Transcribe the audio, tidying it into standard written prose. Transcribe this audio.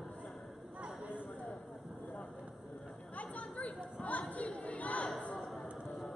Lights on 3. 1, 2, 3, lights.